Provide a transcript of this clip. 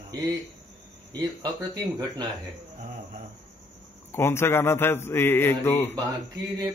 ये अप्रतिम घटना है। हाँ। कौन सा गाना था? एक दो। बाकी रे।